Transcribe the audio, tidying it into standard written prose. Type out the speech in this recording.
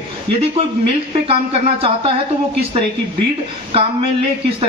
यदि कोई मिल्क पे काम करना चाहता है तो वो किस तरह की ब्रीड काम में ले, किस तरह।